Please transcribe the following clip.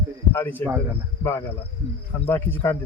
2.5 acre बागाला. बागाला. आणि बाकीचे कांदे.